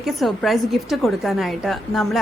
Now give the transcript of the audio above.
Surprise gift കൊടുക്കാനായിട്ട് നമ്മളെ.